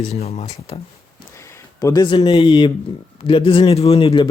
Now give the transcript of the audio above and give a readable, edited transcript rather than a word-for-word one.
Дизельного масла, так? Бо дизельний і для дизельних двигунів, для